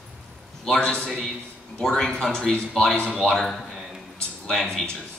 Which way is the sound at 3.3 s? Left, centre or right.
Centre.